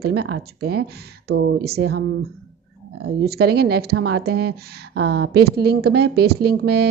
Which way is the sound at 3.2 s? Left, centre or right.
Right.